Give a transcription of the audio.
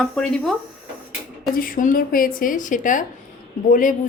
Of করে দিব। যে সুন্দর হয়েছে সেটা বলে।